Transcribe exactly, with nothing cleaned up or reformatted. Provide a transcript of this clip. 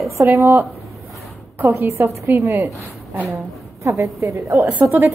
それもコーヒーソフトクリームあの食べてる。お、外で。